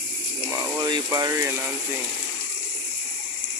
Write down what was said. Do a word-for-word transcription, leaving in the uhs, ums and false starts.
Them a whole heap of rain and thing.